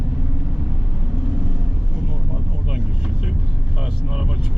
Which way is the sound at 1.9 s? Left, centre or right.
Centre.